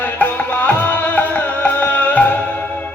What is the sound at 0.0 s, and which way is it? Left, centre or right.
Music, left.